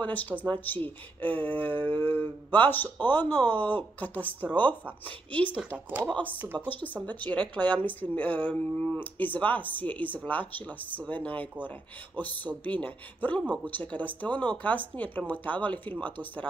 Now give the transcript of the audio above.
Nešto, znači, baš ono katastrofa. Isto tako, ova osoba, ko što sam već i rekla, ja mislim, iz vas je izvlačila sve najgore osobine. Vrlo moguće kada ste ono kasnije premotavali film, a to ste